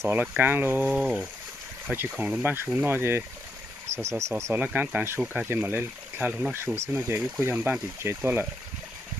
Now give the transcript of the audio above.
Xov laj kaab lauj, ho tsis khoom lub npaj su noj ces xov xov xov xov laj kaab taav su kag ces mam li dlha lug noj su xwb no ces wb kuj yog npaj tim tsev tuaj lawm.